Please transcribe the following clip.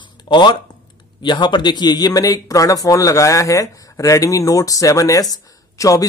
और यहां पर देखिए, ये मैंने एक पुराना फोन लगाया है Redmi Note 7S, 24।